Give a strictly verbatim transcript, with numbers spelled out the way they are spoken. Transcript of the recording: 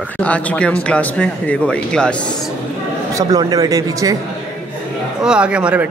आ चुके हैं हम क्लास में। देखो भाई क्लास, सब लौंडे बैठे हैं पीछे, और आगे हमारे बैठे।